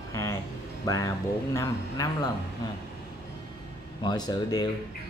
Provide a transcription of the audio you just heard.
2, 3, 4, 5, 5 lần ha. Mọi sự đều.